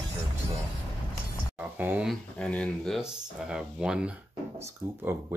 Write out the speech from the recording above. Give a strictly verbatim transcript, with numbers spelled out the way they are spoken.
So home, and in this I have one scoop of whey.